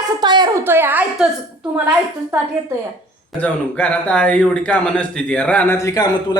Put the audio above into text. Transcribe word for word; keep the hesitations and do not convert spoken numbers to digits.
असं तयार होतोय आयतच, तुम्हाला आयतच ताट येतंय. जाऊ नको. घरात आहे एवढी कामं नसते ती, रानातली कामं तुला.